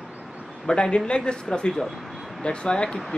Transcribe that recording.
But I didn't like the scruffy job. That's why I kicked.